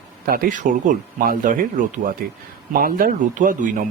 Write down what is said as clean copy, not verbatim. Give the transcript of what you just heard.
তাতে শোরগোল মালদহের রতুয়াতে। মালদার রতুয়া 2 নম্বর।